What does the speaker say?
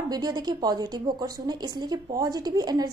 Video देखिए positive होकर सुने, इसलिए कि पॉजिटिव एनर्जी।